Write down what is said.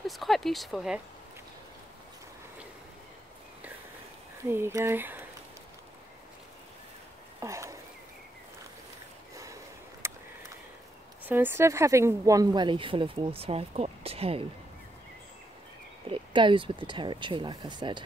It's quite beautiful here. There you go. Oh. So instead of having one welly full of water, I've got two. But it goes with the territory, like I said.